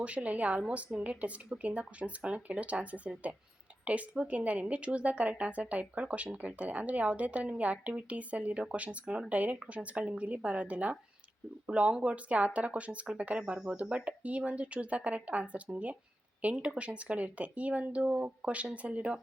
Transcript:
ಸೋಷಲಲ್ಲಿ almost ನಿಮಗೆ text ಬುಕ್ಕಿಂದ ಕ್ವಶನ್ಸ್ಗಳನ್ನ ಕೇಳೋ chances ಇರುತ್ತೆ. ಟೆಕ್ಸ್ಟ್ ಬುಕ್ಕಿಂದ ನಿಮಗೆ choose the correct answer ಟೈಪ್ಗಳು question ಕೇಳ್ತಾರೆ. ಅಂದರೆ ಯಾವುದೇ ಥರ ನಿಮಗೆ ಆ್ಯಕ್ಟಿವಿಟೀಸಲ್ಲಿರೋ ಕ್ವಶನ್ಸ್ಗಳನ್ನ ಡೈರೆಕ್ಟ್ ಕ್ವಶನ್ಸ್ಗಳು ನಿಮಗೆ ಇಲ್ಲಿ ಬರೋದಿಲ್ಲ. ಲಾಂಗ್ ವರ್ಡ್ಸ್ಗೆ ಆ ಥರ ಕ್ವಶನ್ಸ್ಗಳು ಬೇಕಾದ್ರೆ ಬರ್ಬೋದು. ಬಟ್ ಈ ಒಂದು choose the correct answers ನಿಮಗೆ 8 ಕ್ವಶನ್ಸ್ಗಳಿರುತ್ತೆ. ಈ ಒಂದು ಕ್ವಶನ್ಸಲ್ಲಿರೋ.